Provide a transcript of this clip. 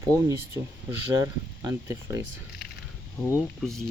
Повністю жер антифриз. Головку з'їв.